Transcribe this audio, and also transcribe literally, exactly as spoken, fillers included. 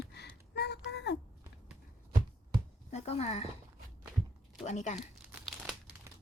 น่ารักมาก แล้วก็มา ดูอันนี้กัน